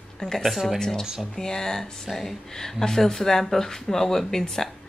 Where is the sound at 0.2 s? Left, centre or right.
Centre.